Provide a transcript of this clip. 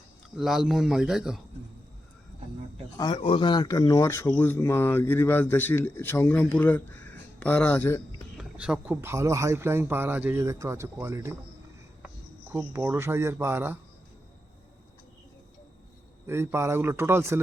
লালমোহন মাদি, তাই তো? আর ওখানে একটা নর সবুজ গিরিবাজ দেশি সংগ্রামপুরের পায়রা আছে। সব খুব ভালো হাই ফ্লাইং পায়রা আছে। এই যে দেখতে পাচ্ছ কোয়ালিটি, খুব বড় সাইজের পায়রা। এই পায়রাগুলো টোটাল সেল।